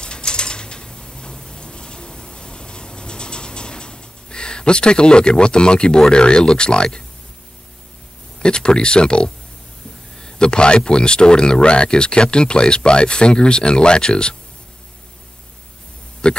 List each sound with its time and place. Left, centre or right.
0.0 s pulleys: left
8.4 s speech: left
16.2 s speech: left